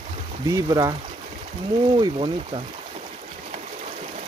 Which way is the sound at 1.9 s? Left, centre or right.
Centre.